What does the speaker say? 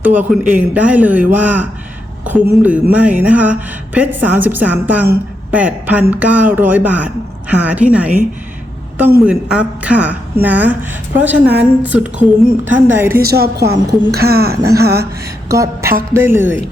ตัวคุณเองได้เลยว่า คุ้มหรือไม่นะคะ เพชร 33 ตัง 8,900 บาท หาที่ไหน ต้องหมื่นอัพค่ะนะ เพราะฉะนั้นสุดคุ้มท่านใดที่ชอบความคุ้มค่านะคะ ก็ทักได้เลย